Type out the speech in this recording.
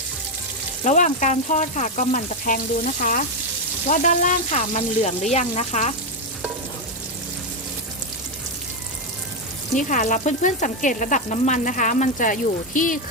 ระหว่างการทอดค่ะก็หมั่นตะแคงดูนะคะ ว่าด้านล่างค่ะมันเหลืองหรือยังนะคะ นี่ค่ะเราเพื่อนๆสังเกตระดับน้ำมันนะคะ มันจะอยู่ที่